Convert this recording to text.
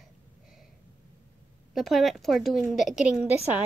The appointment for getting this eye.